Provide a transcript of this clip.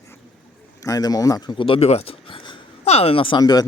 А йдемо в напрямку до бювету. Але на сам бювет.